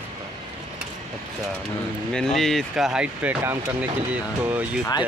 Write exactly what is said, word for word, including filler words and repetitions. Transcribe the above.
अच्छा, मेनली इसका हाइट पे काम करने के लिए इसको यूज़ किया।